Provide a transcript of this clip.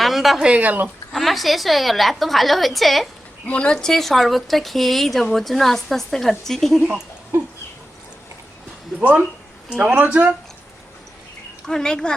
ঠান্ডা হয়ে গেল। আমার শেষ হয়ে গেল, এত ভালো হয়েছে। মনে হচ্ছে শরবতটা খেয়েই যাবো, ওর জন্য আস্তে আস্তে খাচ্ছি। দীপন, কেমন হয়েছে? অনেক ভালো।